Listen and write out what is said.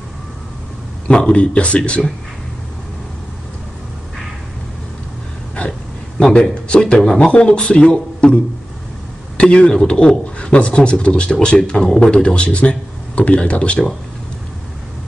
まあ、売りやすいですよね。はい。なので、そういったような魔法の薬を売るっていうようなことを、まずコンセプトとして覚えておいてほしいですね。コピーライターとしては。